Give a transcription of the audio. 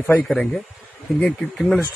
करेंगे। इनके क्रिमिनल।